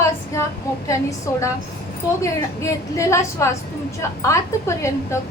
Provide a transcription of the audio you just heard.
श्वास घ्या, मोठ्याने सोडा. तो घेतलेला श्वास तुमच्या आतपर्यंत.